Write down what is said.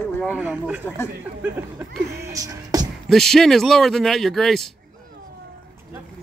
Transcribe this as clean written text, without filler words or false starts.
Armored on those guys. The shin is lower than that, Your Grace.